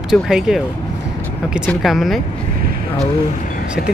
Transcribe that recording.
ଗୁପଚୁପ୍ ଖାଇକି ଆଉ କିଛି ବି କାମ ନାହିଁ। ଆଉ ସେଠି।